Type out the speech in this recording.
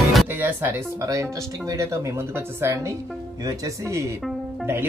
తేజ శారీస్ మరో ఇంట్రెస్టింగ్ వీడియోతో మీ ముందుకు వచ్చేసాయండి. ఇవి వచ్చేసి డైలీ.